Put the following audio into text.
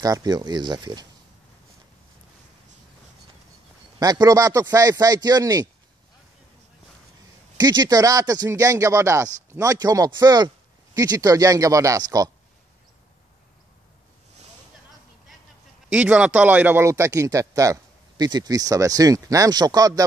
Scorpio és Zephyr. Megpróbáltok fej-fejt jönni? Kicsitől ráteszünk gyenge vadász. Nagy homok föl, kicsitől gyenge vadászka. Így van a talajra való tekintettel. Picit visszaveszünk. Nem sokat, de